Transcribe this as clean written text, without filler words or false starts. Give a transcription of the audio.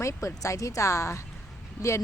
ไม่เปิดใจที่จะ เรียน